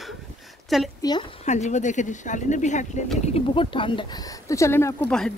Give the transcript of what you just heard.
चले या हाँ जी, वो देखे जी, शाली ने भी हैट ले लिया क्योंकि बहुत ठंड है। तो चले मैं आपको बाहर।